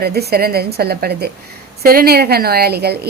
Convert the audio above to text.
சிறந்ததுன்னு சொல்லப்படுது. சிறுநீரக நோயாளிகள்.